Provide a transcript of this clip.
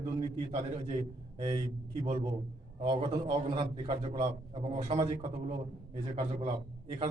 দুর্নীতি, তাদের ওই যে এই কি বলবো অগণতান্ত্রিক কার্যকলাপ এবং অসামাজিক কতগুলো এই যে কার্যকলাপ, এই।